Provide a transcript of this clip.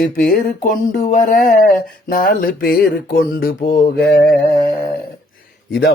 பேரு கொண்டு வர, 4 பேரு கொண்டு போக. இதான்.